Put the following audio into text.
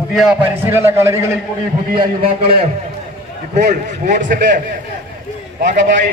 പുതിയ പരിശീലന കളരികളിൽ കൂടി പുതിയ യുവാക്കളെ ഇപ്പോൾ സ്പോർട്സിന്റെ ഭാഗമായി.